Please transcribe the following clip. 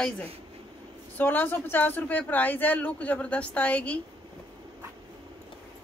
Price है 1650 रुपये price है। लुक जबरदस्त आएगी।